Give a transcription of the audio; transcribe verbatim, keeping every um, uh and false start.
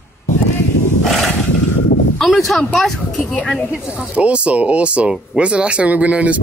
I'm gonna try and bicycle kick it and it hits the crossbar. Also, also, when's the last time we've been on this?